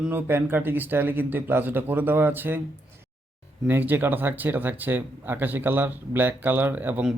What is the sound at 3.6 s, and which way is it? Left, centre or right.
A man's voice, right.